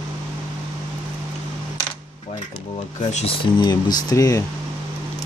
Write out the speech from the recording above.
Пайка была качественнее, быстрее.